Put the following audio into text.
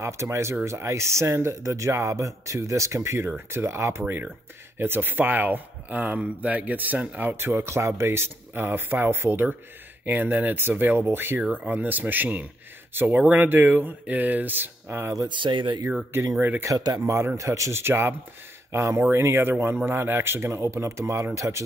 Optimizer is I send the job to this computer, to the operator. It's a file that gets sent out to a cloud-based file folder, and then it's available here on this machine. So what we're going to do is, let's say that you're getting ready to cut that Modern Touches job, or any other one. We're not actually going to open up the Modern Touches.